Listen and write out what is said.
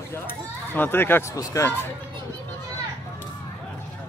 Смотри, как спускается.